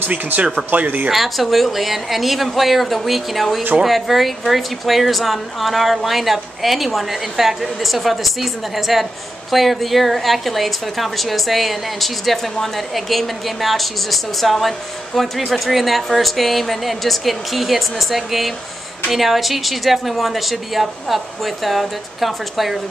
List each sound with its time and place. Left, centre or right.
0.1 s speech: right
0.7 s speech: right
1.1 s a woman's voice: centre